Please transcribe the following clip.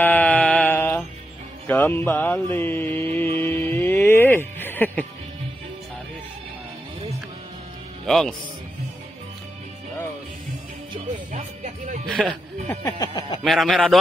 Kembali. Yongs. Merah-merah doang.